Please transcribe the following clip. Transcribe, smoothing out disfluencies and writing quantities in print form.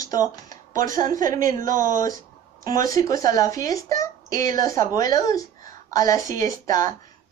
Что por San Fermín los músicos a la fiesta y los abuelos a la siesta.